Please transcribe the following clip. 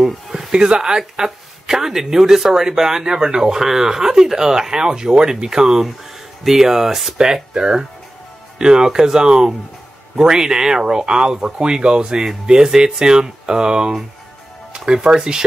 Because I kind of knew this already, but I never know how. How did Hal Jordan become the Spectre? You know, because Green Arrow, Oliver Queen goes in, visits him. And first he